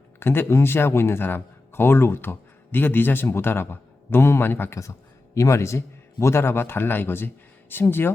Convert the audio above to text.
근데 응시하고 있는 사람, 거울로부터 네가 네 자신 못 알아봐. 너무 많이 바뀌어서. 이 말이지. 못 알아봐. 달라 이거지. 심지어.